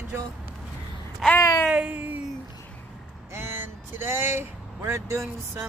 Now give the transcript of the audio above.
Angel. Hey! And today we're doing some